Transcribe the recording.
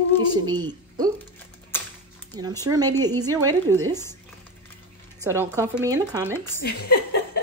It should be, ooh. And I'm sure maybe an easier way to do this. So don't come for me in the comments.